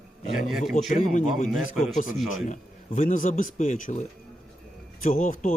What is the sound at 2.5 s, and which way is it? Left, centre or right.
Speech, left.